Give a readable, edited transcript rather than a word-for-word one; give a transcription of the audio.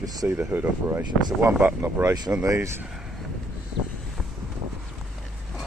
Just see the hood operation. It's a one button operation on these.